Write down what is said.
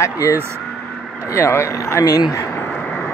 That is, you know, I mean,